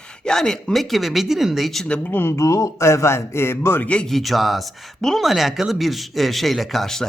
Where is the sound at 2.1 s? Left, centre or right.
Left.